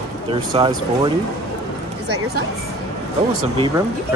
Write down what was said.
They're size 40. Is that your size? Oh, some Vibram.